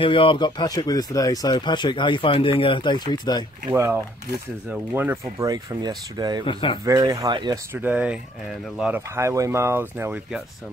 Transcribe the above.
Here we are, we've got Patrick with us today. So Patrick, how are you finding day three today? Well, this is a wonderful break from yesterday. It was very hot yesterday and a lot of highway miles. Now we've got some